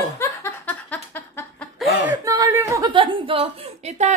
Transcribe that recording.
Oh. Nakalimutan ko.